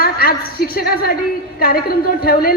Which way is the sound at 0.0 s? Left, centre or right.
Left.